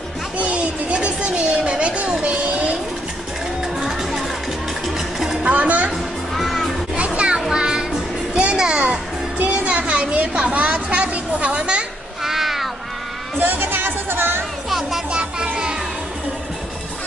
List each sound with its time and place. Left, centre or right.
0.4 s music: right
3.6 s music: centre
4.9 s a sound: centre
5.4 s music: right
6.3 s music: centre
7.1 s children playing: right
7.5 s music: centre
9.4 s a sound: right
12.2 s cat: centre
13.4 s music: right
14.7 s music: centre
15.0 s music: right